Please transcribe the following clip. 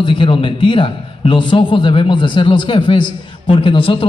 Dijeron mentira, los ojos debemos de ser los jefes porque nosotros.